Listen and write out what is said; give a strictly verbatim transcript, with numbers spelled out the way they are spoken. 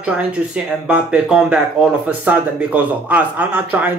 Trying to see Mbappe come back all of a sudden because of us. I'm not trying.